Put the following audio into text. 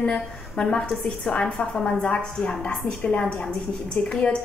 Man macht es sich zu einfach, wenn man sagt, die haben das nicht gelernt, die haben sich nicht integriert.